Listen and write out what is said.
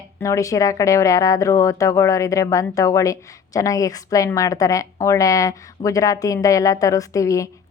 ನೋಡಿ, ಶಿರಾ ಕಡೆಯವ್ರು ಯಾರಾದರೂ ತಗೊಳ್ಳೋರಿದ್ರೆ ಬಂದು ತಗೊಳ್ಳಿ, ಚೆನ್ನಾಗಿ ಎಕ್ಸ್ಪ್ಲೈನ್ ಮಾಡ್ತಾರೆ. ಒಳ್ಳೆ ಗುಜರಾತಿಯಿಂದ ಎಲ್ಲ ತರಿಸ್ತೀವಿ.